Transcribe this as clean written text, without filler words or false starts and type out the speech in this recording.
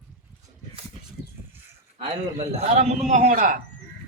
ఆయన కూడా మళ్ళీ. ముందు మొహం.